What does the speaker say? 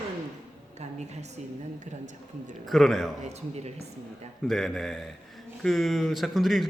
감이 갈 수 있는 그런 작품들로 그러네요. 네, 준비를 했습니다. 네네. 그 작품들이.